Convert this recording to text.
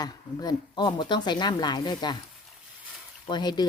เพื่อนๆ อ่อมบ่ต้องใส่น้ำหลายเด้อจ้ะ ปล่อยให้เดือด